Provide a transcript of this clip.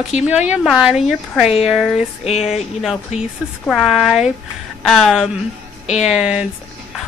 Keep me on your mind and your prayers, and, you know, please subscribe. And